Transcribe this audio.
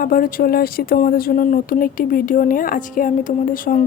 আবারও চলে আসছি তোমাদের জন্য নতুন একটি ভিডিও নিয়ে। আজকে আমি তোমাদের সঙ্গে।